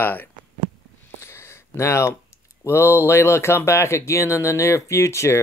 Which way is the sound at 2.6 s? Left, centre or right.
Left.